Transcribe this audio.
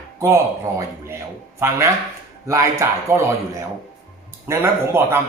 ก็รออยู่แล้ว ฟังนะ รายจ่ายก็รออยู่แล้ว ดังนั้นผมบอกตาม